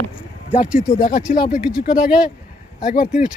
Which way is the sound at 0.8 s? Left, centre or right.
Left.